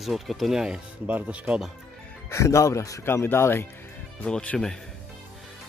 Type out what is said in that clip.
Złotko to nie jest, bardzo szkoda. Dobra, szukamy dalej, zobaczymy.